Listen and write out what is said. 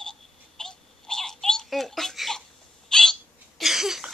Oh.